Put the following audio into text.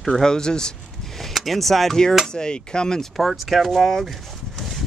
Hoses. Inside here is a Cummins parts catalog.